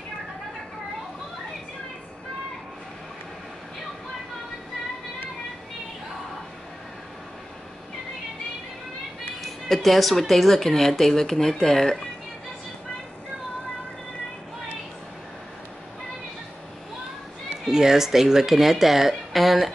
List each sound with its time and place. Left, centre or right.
9.4 s speech: centre
17.6 s speech: centre